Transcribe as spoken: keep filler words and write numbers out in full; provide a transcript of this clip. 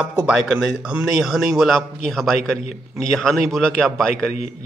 आपको बाय करना है। हमने यहाँ नहीं बोला आपको कि यहाँ बाय करिए, यहाँ नहीं बोला कि आप बाय करिए।